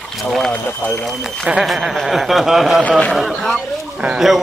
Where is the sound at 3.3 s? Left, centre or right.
Centre.